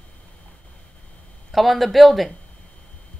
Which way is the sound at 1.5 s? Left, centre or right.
Centre.